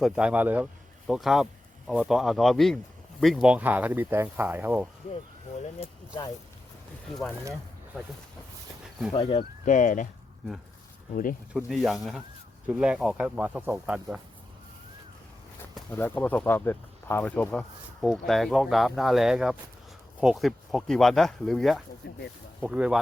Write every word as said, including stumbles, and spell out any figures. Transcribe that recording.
สนใจมาเลยครับตรงข้ามอบตอ่าวน้อยวิ่งวิ่งมองหาเขาจะมีแตงขายครับผม เนี่ยโหแล้วเนี่ยอีกหลายอีกกี่วันเนี่ยกว่าจะ กว่าจะแก่เนี่ย ดูดิ ชุดนี้ยังนะฮะชุดแรกออกแค่ประมาณสักสองตันก็ แล้วก็ประสบความสำเร็จพามาชมครับปลูกแตงร่องน้ำหน้าแล้งครับ หกสิบหกกี่วันนะหรือเงี้ย หกสิบเอ็ด หกสิบวัน.